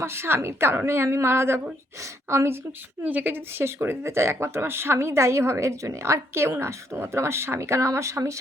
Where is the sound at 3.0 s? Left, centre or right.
Right.